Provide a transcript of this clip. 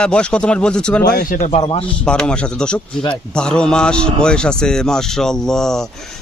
বয়স কত মাস বলছে সুবেন ভাই? বয়স এটা 12 মাস। 12 মাস আছে দর্শক। জি ভাই। 12 মাস বয়স আছে মাশাআল্লাহ।